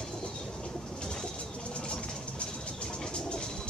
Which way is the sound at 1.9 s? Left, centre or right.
Left.